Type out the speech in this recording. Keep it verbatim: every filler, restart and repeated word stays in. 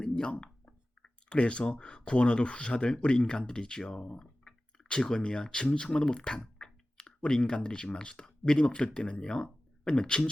영. 그래서 구원 얻을 후사들 우리 인간들이죠. 지금이야 짐승만도 못한 우리 인간들이지만서도 믿음 없을 때는요. 왜냐면 짐.